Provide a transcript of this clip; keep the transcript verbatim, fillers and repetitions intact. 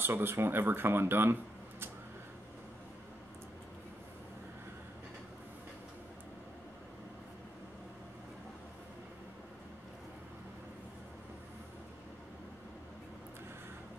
So this won't ever come undone.